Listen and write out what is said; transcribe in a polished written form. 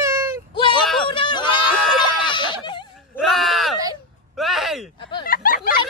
Weh, Wey. Apa? Hutan.